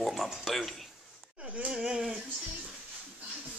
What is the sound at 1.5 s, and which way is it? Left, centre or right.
Speech, centre.